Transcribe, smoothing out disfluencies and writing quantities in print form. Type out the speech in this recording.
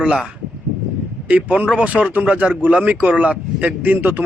এই 15 বছর তোমরা যার গোলামি করলা, একদিন তো।